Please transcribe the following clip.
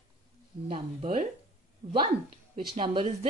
Number 1. Which number is this?